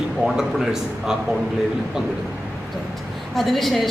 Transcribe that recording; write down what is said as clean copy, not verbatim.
Entrepreneurs ആ കോൺക്ലേവിൽ പങ്കെടുക്കും. അതിനുശേഷം.